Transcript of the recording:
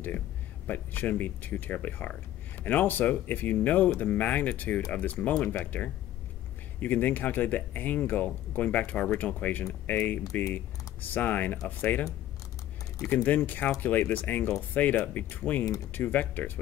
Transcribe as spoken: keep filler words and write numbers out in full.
Do, but it shouldn't be too terribly hard. And also, if you know the magnitude of this moment vector, you can then calculate the angle, going back to our original equation, A B sine of theta. You can then calculate this angle theta between two vectors.